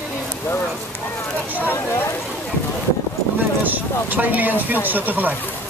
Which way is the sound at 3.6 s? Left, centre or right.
Right.